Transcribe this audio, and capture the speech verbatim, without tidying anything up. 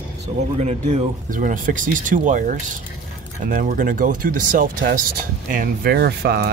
So what we're gonna do is we're gonna fix these two wires, and then we're gonna go through the self-test and verify.